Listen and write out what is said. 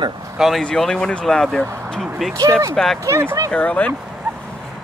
Colony's the only one who's allowed there. Two big steps back, please, Carolyn.